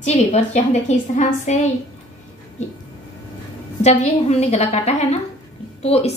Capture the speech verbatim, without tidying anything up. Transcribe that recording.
जी viewers, यहाँ देखिए इस तरह से जब ये हमने गला काटा है ना तो इस।